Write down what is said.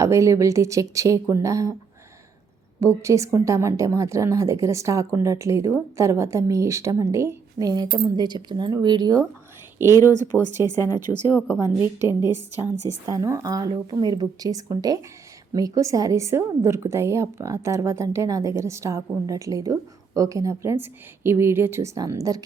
Availability check చేయకుండా book చేసుకుంటామంటే మాత్రం నా దగ్గర స్టాక్ ఉండట్లేదు. తర్వాత మీ ఇష్టం అండి. నేనైతే ముందే చెప్తున్నాను, వీడియో ఏ రోజు పోస్ట్ చేశానో చూసి ఒక 1 week 10 days chance ఇస్తాను. ఆ లోపు మీరు బుక్ చేసుకుంటే మీకు శారీస్ దొరుకుతాయి. ఆ తర్వాత అంటే నా దగ్గర స్టాక్ ఉండట్లేదు. ఓకేనా ఫ్రెండ్స్? ఈ వీడియో చూసిన అందరికీ.